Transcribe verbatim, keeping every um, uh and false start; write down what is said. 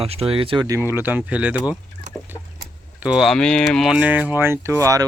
নষ্ট হয়ে গেছে, ওই ডিমগুলো তো আমি ফেলে দেবো। তো আমি মনে হয় তো আর।